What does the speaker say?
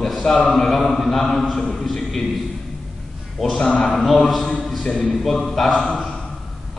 Τεσσάρων μεγάλων δυνάμεων της εποχής εκείνης, ως αναγνώριση της ελληνικότητάς τους.